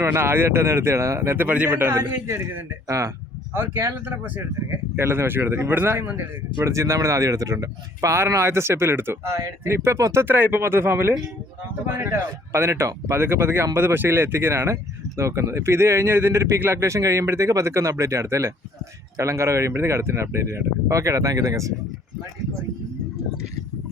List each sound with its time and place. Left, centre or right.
0.0 s speech: right
2.8 s speech: right
3.5 s speech: right